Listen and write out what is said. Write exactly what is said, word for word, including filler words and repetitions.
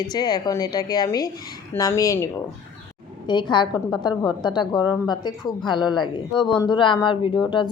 এখন এটাকে আমি নামিয়ে নেব। এই খারকন পাতার ভর্তাটা গরম ভাতে খুব ভালো লাগে। তো বন্ধুরা, আমার ভিডিওটা।